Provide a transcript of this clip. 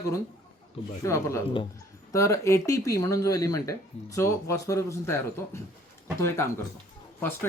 करून ते वापरला जातो. तर ATP म्हणून जो एलिमेंट आहे, जो फॉस्फरसपासून तयार होतो, तो हे काम करतो. फॉस्फेट.